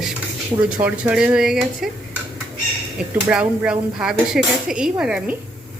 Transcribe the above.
পুরো ঝরঝরে হয়ে গেছে, একটু ব্রাউন ব্রাউন ভাব এসে গেছে। এইবার আমি